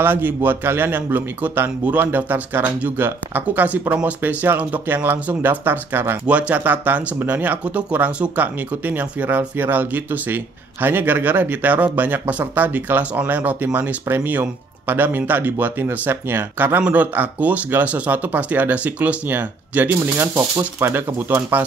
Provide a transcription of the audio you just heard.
Lagi buat kalian yang belum ikutan, buruan daftar sekarang juga. Aku kasih promo spesial untuk yang langsung daftar sekarang. Buat catatan, sebenarnya aku tuh kurang suka ngikutin yang viral-viral gitu sih. Hanya gara-gara diteror banyak peserta di kelas online roti manis premium, pada minta dibuatin resepnya. Karena menurut aku segala sesuatu pasti ada siklusnya. Jadi mendingan fokus kepada kebutuhan pasar.